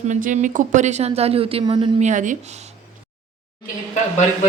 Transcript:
म्हणजे मी खूप परेशान झाली होती, म्हणून मी आली. आहेत का बारीक?